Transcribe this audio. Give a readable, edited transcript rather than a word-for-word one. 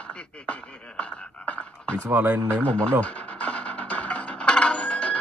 Mình sẽ vào đây lấy một món đồ.